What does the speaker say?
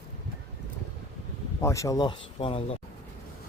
Maşallah, subhanallah.